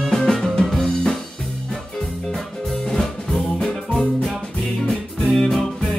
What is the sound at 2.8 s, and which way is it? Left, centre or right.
Music, centre.